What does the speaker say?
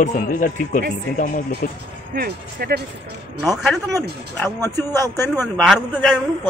କରୁଛନ୍ତି, ଠିକ୍ କରୁଛନ୍ତି, କିନ୍ତୁ ଆମ ଲୋକ ସେଟା ବି ସତ। ନ ଖାଇଲେ ତ ମରିଯିବୁ, ଆଉ ବଞ୍ଚିବୁ ଆଉ କେମିତି ବଞ୍ଚିବୁ? ବାହାରକୁ ତ ଯାଇହଉନି।